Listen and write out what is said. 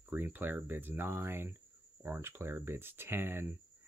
Green player bids 9. Orange player bids 10.